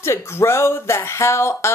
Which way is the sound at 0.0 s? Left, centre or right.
Left.